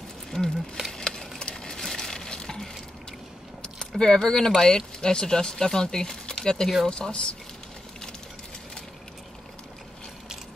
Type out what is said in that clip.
If you're ever gonna buy it, I suggest definitely get the Hero sauce.